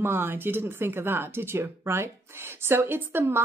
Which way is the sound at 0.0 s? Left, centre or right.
Right.